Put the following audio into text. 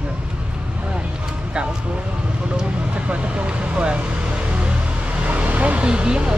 Cảm ơn cô Đô, sức khỏe, chúc cô sức khỏe. Thêm chị Duyên ở.